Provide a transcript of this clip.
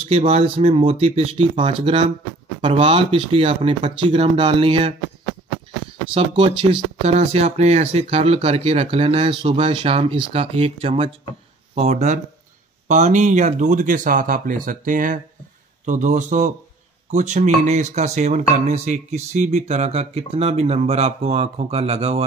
उसके बाद इसमें मोती पिष्टी 5 ग्राम, परवाल पिष्टी आपने 25 ग्राम डालनी है। सबको अच्छी तरह से आपने ऐसे खरल करके रख लेना है। सुबह शाम इसका 1 चम्मच पाउडर पानी या दूध के साथ आप ले सकते हैं। तो दोस्तों, कुछ महीने इसका सेवन करने से किसी भी तरह का कितना भी नंबर आपको आंखों का लगा हुआ।